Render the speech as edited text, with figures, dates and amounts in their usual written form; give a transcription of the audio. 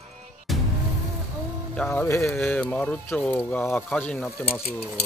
やべえ、マルチョウが火事になってます。